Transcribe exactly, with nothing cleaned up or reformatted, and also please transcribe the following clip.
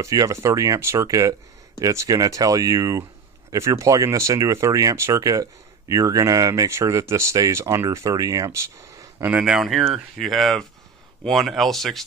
If you have a thirty amp circuit, it's gonna tell you, if you're plugging this into a thirty amp circuit, you're gonna make sure that this stays under thirty amps. And then down here you have one L six.